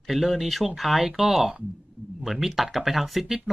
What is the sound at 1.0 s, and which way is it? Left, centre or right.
Speech, centre.